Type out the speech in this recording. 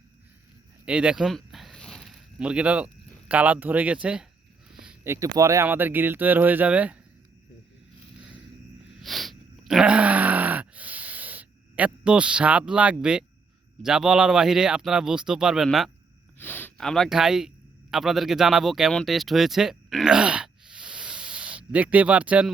এই দেখুন মুরগিটার কালার ধরে গেছে, একটু পরে আমাদের গ্রিল তৈরি হয়ে যাবে। এত স্বাদ লাগবে যা বলার বাহিরে, আপনারা বুঝতেও পারবেন না। আমরা খাই, আপনাদেরকে জানাবো কেমন টেস্ট হয়েছে। দেখতেই পারছেন।